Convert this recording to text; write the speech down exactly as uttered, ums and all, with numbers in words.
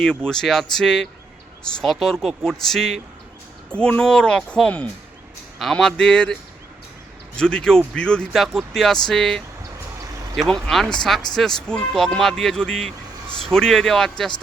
বসে আছে। সতর্ক করছি, কোনো রকম আমাদের যদি কেউ বিরোধিতা করতে আসে এবং আনসাকসেসফুল তকমা দিয়ে যদি সরিয়ে দেওয়ার চেষ্টা।